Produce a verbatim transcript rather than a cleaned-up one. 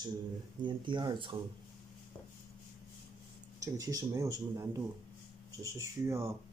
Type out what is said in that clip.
是粘第二层，这个其实没有什么难度，只是需要。